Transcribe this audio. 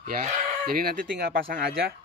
Ya. Jadi nanti tinggal pasang aja.